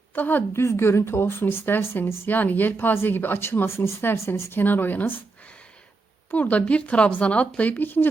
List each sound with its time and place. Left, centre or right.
0.1 s a woman's voice: left
0.5 s speech: left
6.3 s speech: left